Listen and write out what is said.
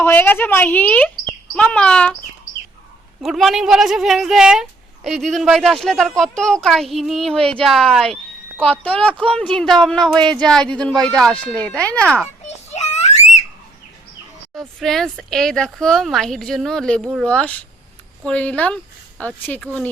হয়ে গেছে মাহির। মামা গুড মর্নিং বলেছে ফ্রেন্ডসদের। এই দিদুন বাড়িতে আসলে তার কত কাহিনী হয়ে যায়, কত রকম চিন্তা ভাবনা হয়ে যায় দিদুন বাড়িতে আসলে, তাই না? তো ফ্রেন্ডস, এই দেখো মাহির জন্য লেবুর রস করে নিলাম আর ছেঁকেও।